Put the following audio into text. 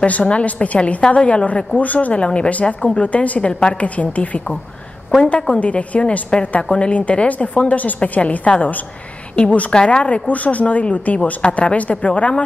Personal especializado y a los recursos de la Universidad Complutense y del Parque Científico. Cuenta con dirección experta, con el interés de fondos especializados y buscará recursos no dilutivos a través de programas.